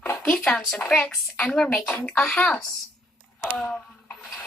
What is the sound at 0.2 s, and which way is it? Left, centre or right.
A woman's voice, centre.